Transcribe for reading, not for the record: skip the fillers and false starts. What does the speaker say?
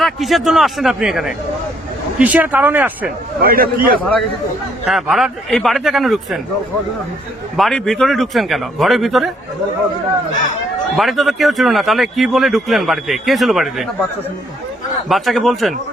কিসের জন্য আসছেন আপনি এখানে? কিসের কারণে আসছেন? হ্যাঁ, ভাড়া। এই বাড়িতে কেন ঢুকছেন? বাড়ির ভিতরে ঢুকছেন কেন? ঘরের ভিতরে? বাড়িতে তো কেউ ছিল না, তাহলে কি বলে ঢুকলেন বাড়িতে? কে ছিল বাড়িতে? বাচ্চাকে বলছেন?